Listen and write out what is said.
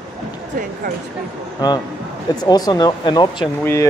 To encourage people. It's also an option. We